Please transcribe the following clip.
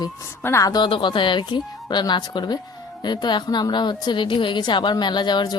মানে আদো আদো কথায় আর কি, ওরা নাচ করবে। তো এখন আমরা হচ্ছে রেডি হয়ে গেছি আবার মেলা যাওয়ার জন্য।